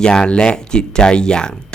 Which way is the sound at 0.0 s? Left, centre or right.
Centre.